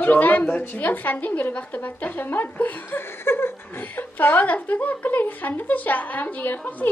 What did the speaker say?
جالب در چی بود؟ زیاد خندیم گره وقت بکتاش آمد گفت فواد افتاده کل خنده هم جگر خود.